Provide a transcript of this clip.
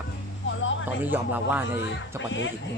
ตอนนี้ยอมรับว่าในจังหวัดหัวหินเนี่ย